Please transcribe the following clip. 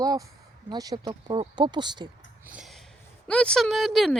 Начебто попустив. Ну і це не єдиний.